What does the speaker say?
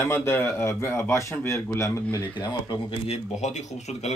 Ahmad wash and where Gul Ahmed में लेकर आया हूँ आप लोगों के लिए। बहुत ही खूबसूरत कलर।